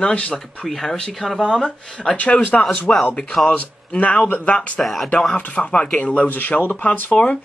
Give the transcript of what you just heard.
Nice, it's like a pre-heresy kind of armour. I chose that as well because now that that's there, I don't have to faff about getting loads of shoulder pads for him.